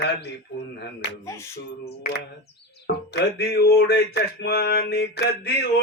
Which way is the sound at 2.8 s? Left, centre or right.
Left.